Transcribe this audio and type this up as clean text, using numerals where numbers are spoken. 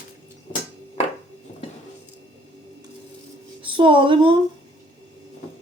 Солимо.